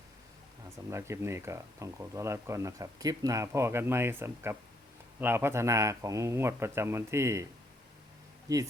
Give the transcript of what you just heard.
สำหรับคลิปนี้ก็ต้องขอตัวลาไปก่อนนะครับ คลิปหน้าพ้อกันใหม่สำหรับลาวพัฒนาของงวดประจำวันที่